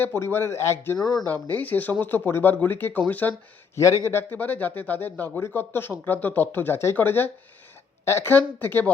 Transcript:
পরিবারের একজনেরও নাম নেই, সে সমস্ত পরিবারগুলিকে কমিশন হিয়ারিংয়ে ডাকতে পারে, যাতে তাদের নাগরিকত্ব সংক্রান্ত তথ্য যাচাই করা যায়। এখান থেকে।